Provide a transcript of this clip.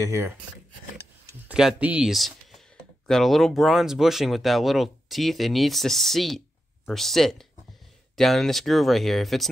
Here. It's got these. It's got a little bronze bushing with that little teeth. It needs to seat or sit down in this groove right here. If it's